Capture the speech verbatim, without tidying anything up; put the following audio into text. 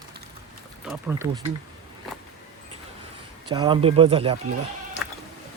तर आपण इथं उचलू. चार आंबे बस झाले आपल्याला.